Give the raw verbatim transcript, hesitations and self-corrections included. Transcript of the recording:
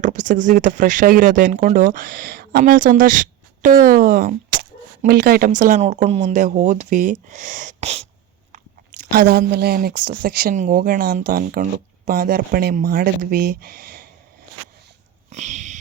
ರುಪೀಸಿಗೆ ಸಿಗುತ್ತೆ ಫ್ರೆಶ್ ಆಗಿರೋದೆ ಅಂದ್ಕೊಂಡು ಆಮೇಲೆ ಒಂದಷ್ಟು ಮಿಲ್ಕ್ ಐಟಮ್ಸ್ ಎಲ್ಲ ನೋಡ್ಕೊಂಡು ಮುಂದೆ ಹೋದ್ವಿ. ಅದಾದಮೇಲೆ ನೆಕ್ಸ್ಟ್ ಸೆಕ್ಷನ್ಗೆ ಹೋಗೋಣ ಅಂತ ಅಂದ್ಕೊಂಡು ಪಾದಾರ್ಪಣೆ ಮಾಡಿದ್ವಿ.